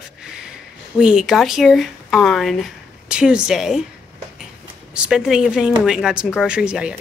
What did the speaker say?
We got here on Tuesday, spent the evening, we went and got some groceries, yada, yada,